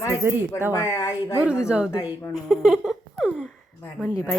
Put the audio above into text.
घरी तवा. मरू दे, जाऊ दे. म्हणली बाई.